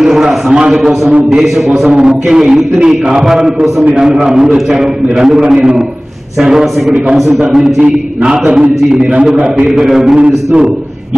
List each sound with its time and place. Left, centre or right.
0.0 s a sound: centre
0.6 s a man's voice: centre
7.8 s a man's voice: centre
10.1 s a man's voice: right